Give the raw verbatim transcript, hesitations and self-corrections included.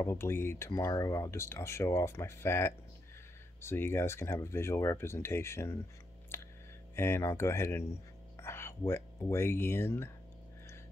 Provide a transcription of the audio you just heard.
Probably tomorrow I'll just I'll show off my fat so you guys can have a visual representation, and I'll go ahead and weigh in.